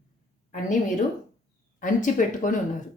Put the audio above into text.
అన్నీ మీరు అణిచి పెట్టుకొని ఉన్నారు.